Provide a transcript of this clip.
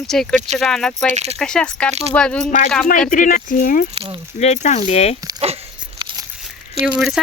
आमच्या इकडच्या रानात बायका कशा स्कार्फ बांधून माझी काम मैत्रीण लय चांगली आहे. एवढं.